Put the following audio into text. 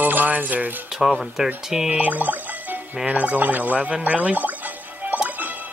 Gold mines are 12 and 13. Mana's only 11, really?